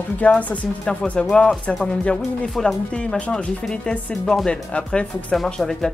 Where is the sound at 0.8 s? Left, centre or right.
Left.